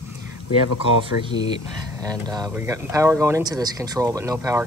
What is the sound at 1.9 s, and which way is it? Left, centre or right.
Speech, centre.